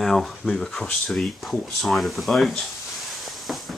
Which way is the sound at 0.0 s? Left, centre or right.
Centre.